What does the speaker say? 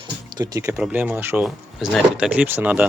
Тут тільки проблема, що зняти та кліпси треба.